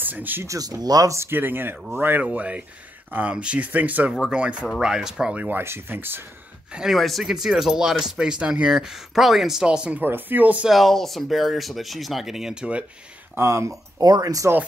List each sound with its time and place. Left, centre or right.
0.0 s speech: right
2.2 s speech: right
4.1 s speech: centre
4.6 s speech: centre
5.3 s speech: right
5.6 s speech: right
6.9 s speech: centre
9.6 s speech: centre
9.9 s speech: right
10.7 s speech: centre
13.4 s speech: right